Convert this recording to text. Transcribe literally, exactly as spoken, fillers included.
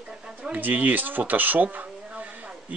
где есть Photoshop.